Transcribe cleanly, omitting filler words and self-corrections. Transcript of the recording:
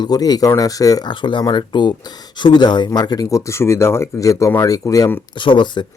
করি। এই কারণে আসলে আমার একটু সুবিধা হয়, মার্কেটিং করতে সুবিধা হয়, যেহেতু আমার একুরিয়াম সব আছে।